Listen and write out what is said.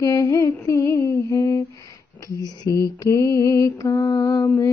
कहते हैं, किसी के काम।